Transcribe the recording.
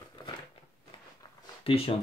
1000.